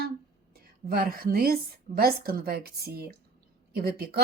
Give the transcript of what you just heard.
Верх-низ без конвекції. І випікання.